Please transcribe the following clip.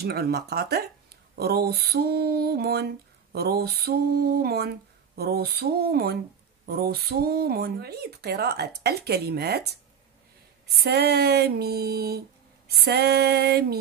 نجمع المقاطع. رسوم رسوم رسوم رسوم. نعيد قراءة الكلمات. سامي سامي.